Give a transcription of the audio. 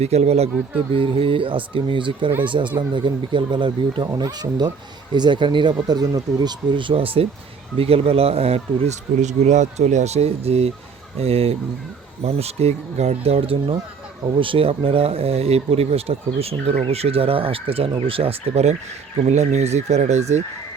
বিকেলবেলা ঘুরতে বের হয়ে আজকে মিউজিক প্যারাডাইসে আসলাম। দেখেন বিকেলবেলার ভিউটা অনেক সুন্দর। এই যে এখানে নিরাপত্তার জন্য ট্যুরিস্ট পুলিশও আছে। বিকেলবেলা ট্যুরিস্ট পুলিশগুলো চলে আসে যে মানুষকে গার্ড দেওয়ার জন্য। অবশ্যই আপনারা এই পরিবেশটা খুবই সুন্দর। অবশ্যই যারা আসতে চান অবশ্যই আসতে পারেন কুমিল্লা মিউজিক প্যারাডাইসে।